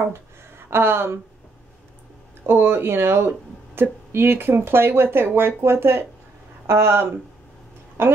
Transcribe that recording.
Or, you know, you can play with it, work with it. I'm